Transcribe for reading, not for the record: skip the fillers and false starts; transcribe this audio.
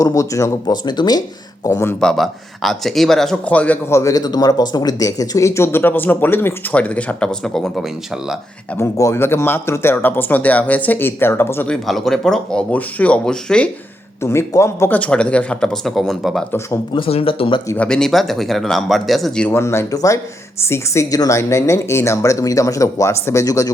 সর্বোচ্চ সংখ্যক প্রশ্নে তুমি কমন পাবা। আচ্ছা, এবারে আসো খ বিভাগে। খ বিভাগে তো তোমরা প্রশ্নগুলি দেখেছো, এই 14টা প্রশ্ন পড়লে তুমি 6টা থেকে 7টা প্রশ্ন কমন পাবে ইনশাল্লাহ। এবং গ বিভাগে মাত্র 13টা প্রশ্ন দেওয়া হয়েছে, এই 13টা প্রশ্ন তুমি ভালো করে পড়ো, অবশ্যই অবশ্যই তুমি কমপক্ষে 6টা থেকে 7টা প্রশ্ন কমন পাবা। তো সম্পূর্ণ সাজেশনটা তোমরা কীভাবে নিবা, দেখো এখানে একটা নাম্বার দেওয়া আছে 01925660999। এই নাম্বারে তুমি যদি আমার সাথে হোয়াটসঅ্যাপে যোগাযোগ